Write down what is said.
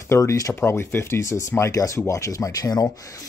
30s to probably 50s is my guess who watches my channel.